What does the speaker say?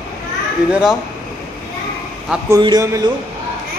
इधर आओ, आपको वीडियो में लूँ.